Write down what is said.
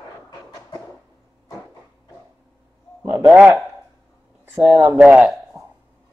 Am I back? Saying I'm back.